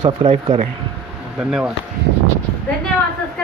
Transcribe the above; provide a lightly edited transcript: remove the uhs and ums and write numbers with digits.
Subscribe करें। धन्यवाद। धन्यवाद।